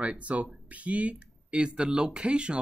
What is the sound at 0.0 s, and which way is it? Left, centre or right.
Speech, right.